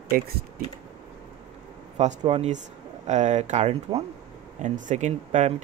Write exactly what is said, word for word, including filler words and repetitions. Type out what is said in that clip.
X T. First one is uh, current one and second parameter.